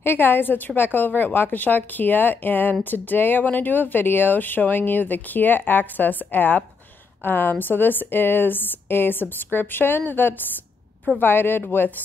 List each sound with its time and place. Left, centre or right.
0.0 s a woman's voice: left